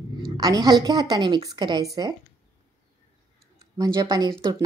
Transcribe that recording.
आणि हलक्या हाताने मिक्स करायचं आहे, म्हणजे पनीर तुटणार.